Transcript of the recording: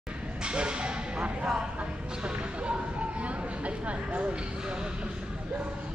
No, I taught Ellie.